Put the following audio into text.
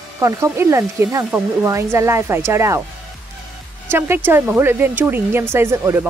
còn không ít lần khiến hàng phòng ngự Hoàng Anh Gia Lai phải chao đảo. Trong cách chơi mà huấn luyện viên Chu Đình Nghiêm xây dựng ở đội bóng.